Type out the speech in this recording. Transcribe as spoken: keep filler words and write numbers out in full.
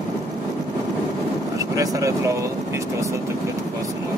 Aș vrea să arăt la o, peste o sută cât consumă.